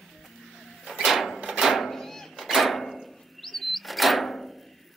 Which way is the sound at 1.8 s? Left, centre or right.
Centre.